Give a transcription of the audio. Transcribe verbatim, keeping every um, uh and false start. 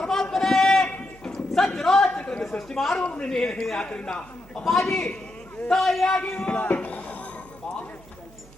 ಪರಮಾತ್ಮನೇ, ಸಚರಾಚರಗಳನ್ನು ಸೃಷ್ಟಿ ಮಾಡುವವನು ನೀನೇ. ಆದ್ದರಿಂದ ಅಪ್ಪಾಜಿ, ತಾಯಿಯಾಗಿಯೂ.